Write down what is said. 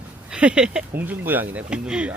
공중부양이네, 공중부양.